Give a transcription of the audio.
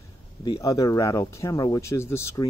The other Ratel camera, which is the screen.